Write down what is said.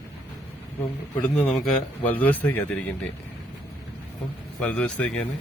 അപ്പം ഇവിടുന്ന് നമുക്ക് വലതുവശത്തേക്കാണ് തിരിക്കേണ്ടത്. അപ്പം വലതുവശത്തേക്ക് തന്നെ.